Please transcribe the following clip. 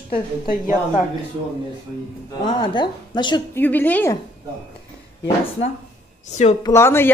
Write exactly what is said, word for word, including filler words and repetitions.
Это я так. Диверсионные свои. А, да? Насчет юбилея? Да. Ясно. Все, планы я.